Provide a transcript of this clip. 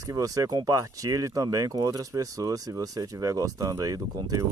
Que você compartilhe também com outras pessoas se você estiver gostando aí do conteúdo.